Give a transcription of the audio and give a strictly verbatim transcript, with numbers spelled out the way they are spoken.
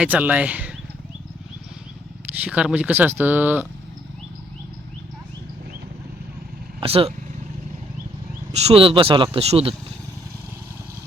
काय चाललाय? शिकार म्हणजे कसं असतं, असं शोधत बसावं लागतं, शोधत.